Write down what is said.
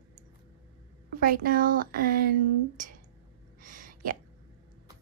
Right now, and yeah.